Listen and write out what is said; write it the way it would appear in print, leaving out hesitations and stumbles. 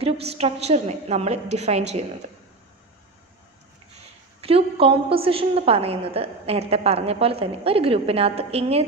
Group സ്ട്രക്ചറിനെ നമ്മൾ define ചെയ്യുന്നത്. Group composition എന്ന് പറയുന്നത് നേരത്തെ പറഞ്ഞ പോലെ തന്നെ ഒരു ഗ്രൂപ്പിനകത്ത് എങ്ങനെ